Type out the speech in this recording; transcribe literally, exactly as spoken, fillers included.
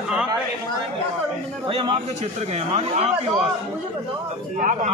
आप भाई हम आपके क्षेत्र के हैं, हमारे आप ही हो आप। मुझे बताओ।